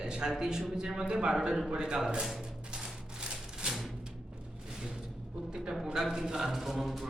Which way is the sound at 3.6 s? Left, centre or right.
Centre.